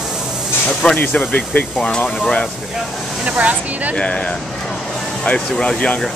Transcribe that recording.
My friend used to have a big pig farm out in Nebraska. In Nebraska, you did? Yeah. I used to when I was younger.